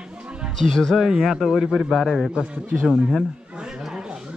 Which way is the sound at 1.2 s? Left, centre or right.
Centre.